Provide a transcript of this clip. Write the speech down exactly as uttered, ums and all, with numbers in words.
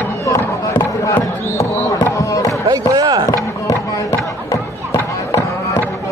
Hei, kuya.